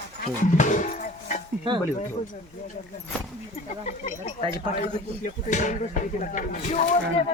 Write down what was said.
पलीकडे ठेवा.